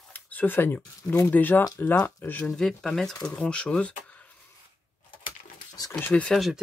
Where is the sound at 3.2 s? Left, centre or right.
Left.